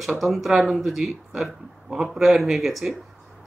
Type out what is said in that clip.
স্বতন্ত্রানন্দজি, তার মহাপ্রয়াণ হয়ে গেছে।